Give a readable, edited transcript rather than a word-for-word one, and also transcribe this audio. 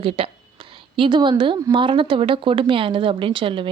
கிட்ட. இது வந்து மரணத்தை விட கொடுமையானது அப்படின்னு சொல்லுவேன்.